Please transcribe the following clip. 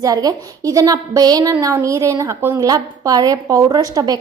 ಜಾರ್ಗೆ. ಇದನ್ನು ಏನು ನಾವು ನೀರೇನು ಹಾಕೋಂಗಿಲ್ಲ, ಬರೀ ಪೌಡ್ರ್ ಅಷ್ಟೇ.